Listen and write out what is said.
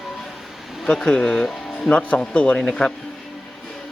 ก็คือน็อต2ตัวนี้นะครับ